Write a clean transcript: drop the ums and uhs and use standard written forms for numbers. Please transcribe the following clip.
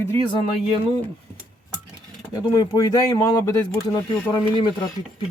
Підрізана є, ну, я думаю, по ідеї мала би десь бути на 1,5 мм.